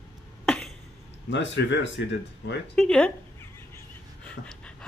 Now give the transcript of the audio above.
Nice reverse he did, right? Yeah.